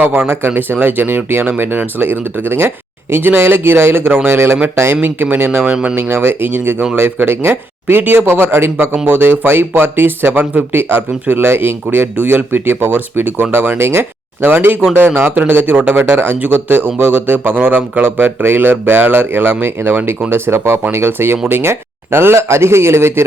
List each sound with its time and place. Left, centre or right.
0.3 s a man's voice: right
5.0 s speech: right
5.7 s speech: centre
6.0 s a man's voice: right